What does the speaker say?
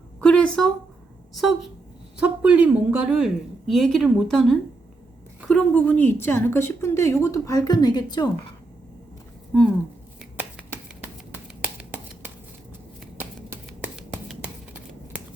그래서 섣불리 뭔가를 얘기를 못하는 그런 부분이 있지 않을까 싶은데 이것도 밝혀내겠죠.